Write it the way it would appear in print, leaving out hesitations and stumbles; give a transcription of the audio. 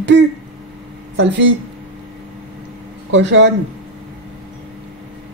Pues, sale fille. Cochonne.